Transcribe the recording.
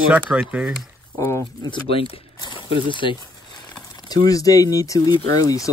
Check right there. Oh, it's a blank. What does this say? Tuesday, need to leave early, so.